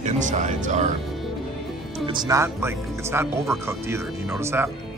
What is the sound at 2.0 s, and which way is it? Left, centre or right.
Speech, centre.